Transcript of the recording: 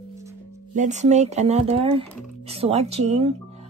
Let's make another swatching.